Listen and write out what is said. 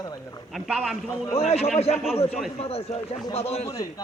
আমি পাবা, আমি তোমার ওই সবাই শ্যাম্পু মাথা, শ্যাম্পু মাথা।